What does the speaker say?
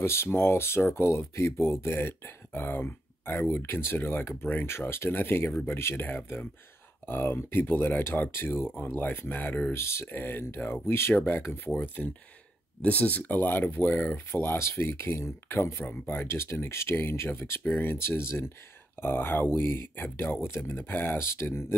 A small circle of people that I would consider like a brain trust, and I think everybody should have them. People that I talk to on Life Matters, and we share back and forth. And this is a lot of where philosophy can come from, by just an exchange of experiences and how we have dealt with them in the past. And